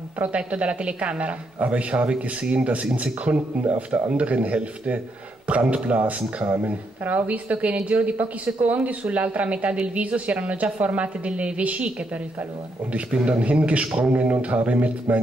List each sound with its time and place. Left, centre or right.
0.3 s a woman's voice: right
12.9 s a woman's voice: right